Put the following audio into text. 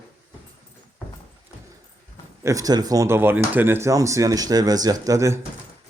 Ev telefonu da var, interneti, hamısı yəni işlək vəziyyətdədir.